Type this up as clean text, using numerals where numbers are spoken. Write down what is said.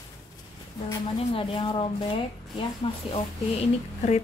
Dalamannya nggak ada yang robek ya, masih oke. Ini